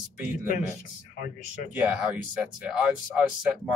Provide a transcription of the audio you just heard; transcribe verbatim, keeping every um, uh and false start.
Speed limits. Depends how you set it. Yeah, how you set it. I've I've set my.